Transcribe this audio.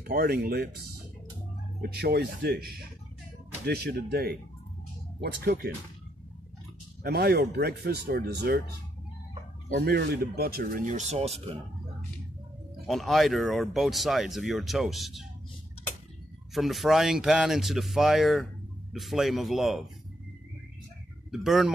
Parting lips, a choice dish, dish of the day. What's cooking? Am I your breakfast or dessert, or merely the butter in your saucepan, on either or both sides of your toast? From the frying pan into the fire, the flame of love. The burn.